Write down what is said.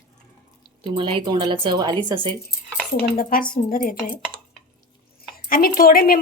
तुम्हालाही तोंडाला चव आलीच असेल. सुगंध फार सुंदर येतोय. आम्ही थोडे.